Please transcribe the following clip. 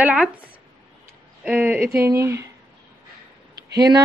العدس. إيه تاني هنا؟